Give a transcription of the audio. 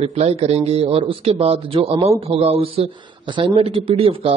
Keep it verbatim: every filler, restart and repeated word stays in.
Reply करेंगे और उसके बाद जो अमाउंट होगा उस असाइनमेंट की P D F का।